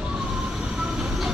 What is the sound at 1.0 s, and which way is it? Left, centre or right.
Train, centre.